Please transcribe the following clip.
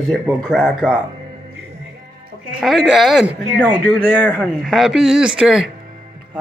It will crack up. Okay. Hi, Dad. No, do there, honey. Happy Easter.